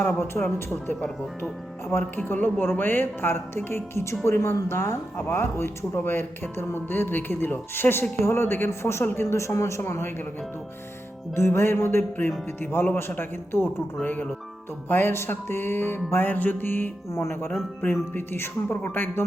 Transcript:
সারা বছর আমি চলতে পারবো। তো আবার কি করলো বড় ভাইয়ে, তার থেকে কিছু পরিমাণ ধান আবার ওই ছোট ভাইয়ের ক্ষেতের মধ্যে রেখে দিল। শেষে কি হলো দেখেন, ফসল কিন্তু সমান সমান হয়ে গেল, কিন্তু দুই ভাইয়ের মধ্যে প্রেম প্রীতি ভালোবাসাটা কিন্তু অটুট রয়ে গেল। তো ভাইয়ের সাথে ভাইয়ের যদি মনে করেন প্রেম প্রীতি সম্পর্কটা একদম।